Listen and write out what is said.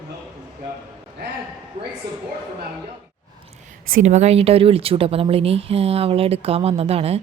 Cinema കഴിഞ്ഞിട്ട് അവർ വിളിച്ചു കേട്ടോ. അപ്പോൾ നമ്മളിനി അവളെ എടുക്കാൻ വന്നതാണ്.